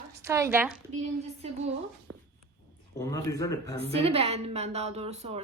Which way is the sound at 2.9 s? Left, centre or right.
Centre.